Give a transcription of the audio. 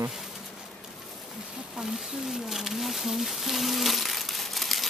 它绑住了，我们要从下面。